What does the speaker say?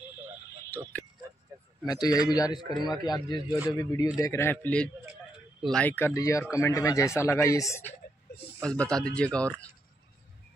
तो मैं तो यही गुजारिश करूँगा कि आप जिस जो जो भी वीडियो देख रहे हैं प्लीज़ लाइक कर दीजिए और कमेंट में जैसा लगा ये बस बता दीजिएगा। और।